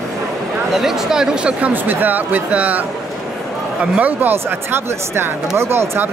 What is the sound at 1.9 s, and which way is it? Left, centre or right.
Speech, right.